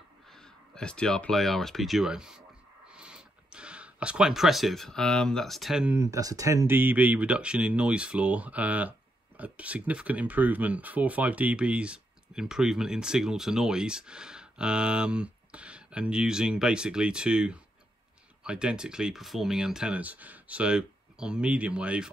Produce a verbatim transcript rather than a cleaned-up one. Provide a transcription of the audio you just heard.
S D R Play R S P Duo. That's quite impressive. Um, that's ten. That's a ten D B reduction in noise floor. Uh, a significant improvement, four or five D Bs improvement in signal to noise, um, and using basically two identically performing antennas. So on medium wave,